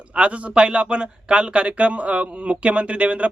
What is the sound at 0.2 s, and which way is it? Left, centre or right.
Speech, right.